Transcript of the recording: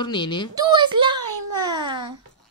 Tornini? Due slime!